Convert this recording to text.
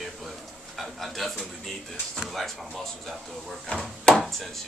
But I definitely need this to relax my muscles after a workout that intense.